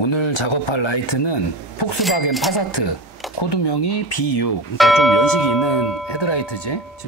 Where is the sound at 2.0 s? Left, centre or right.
Centre.